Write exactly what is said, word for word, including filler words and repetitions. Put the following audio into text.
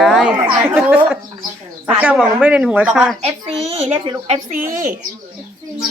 าย สาธุ ป้าแก้วบอกไม่เล่นหวยค่ะ บอกว่า FC เรียกสิลูก FC.